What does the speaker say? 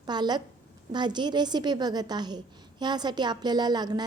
पालक भाजी रेसिपी बघत आहे. ह्यासाठी आपल्याला लागणार.